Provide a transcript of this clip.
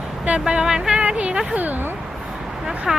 เดินไปประมาณ 5 นาทีก็ถึง นะคะ